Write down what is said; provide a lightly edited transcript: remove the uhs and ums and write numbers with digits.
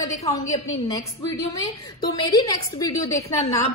मैं दिखाऊंगी अपनी नेक्स्ट वीडियो में, तो मेरी नेक्स्ट वीडियो देखना ना।